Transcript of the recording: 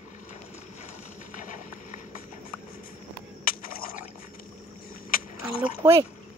ลุกเว้ย